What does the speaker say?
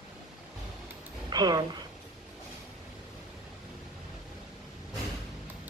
Pants.